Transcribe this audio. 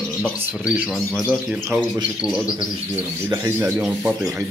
نقص في الريش وعندهم هذا، كيلقاو باش يطلعوا داك الريش ديالهم. الا حيدنا عليهم ال pâtée وحيدنا.